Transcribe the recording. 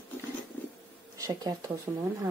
Şəkər tozunun.